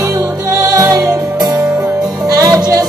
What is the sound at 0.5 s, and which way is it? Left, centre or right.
Music, right.